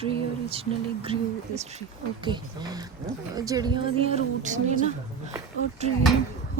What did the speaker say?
Tree originally grew this tree. Okay, جیہڑیاں اوہدیاں roots نیں نا، اوہ tree نوں۔